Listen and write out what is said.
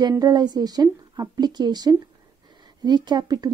Generalisation, application, recapitulation.